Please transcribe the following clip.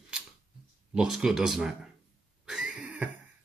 Looks good, doesn't it?